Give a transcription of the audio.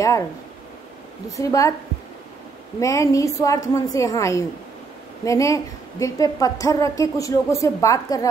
यार। दूसरी बात, मैं निस्वार्थ मन से यहाँ आई हूँ। मैंने दिल पे पत्थर रख के कुछ लोगों से बात कर।